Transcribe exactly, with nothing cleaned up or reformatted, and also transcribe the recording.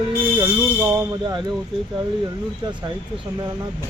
येळ्ळूर गावामध्ये आले होते, त्यावेळी येळ्ळूरच्या साहित्य संमेलनात.